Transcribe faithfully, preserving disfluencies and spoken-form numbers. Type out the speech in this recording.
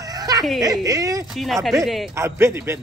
Ci na ka di dɛ. A bɛɛ de bɛ.